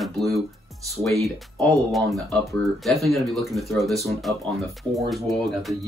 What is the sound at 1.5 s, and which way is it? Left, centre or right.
Speech, centre.